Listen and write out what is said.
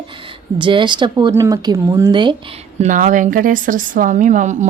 జ్యేష్ఠ పూర్ణిమకి ముందే నా వెంకటేశ్వర స్వామి.